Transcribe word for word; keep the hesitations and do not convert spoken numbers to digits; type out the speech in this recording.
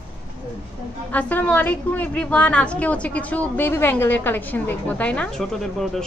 আসসালামু আলাইকুম এভরিওয়ান, আজকে হচ্ছে কিছু বেবি ব্যাঙ্গেলের কালেকশন দেখবো, তাই না? ছোটদের বড়দের।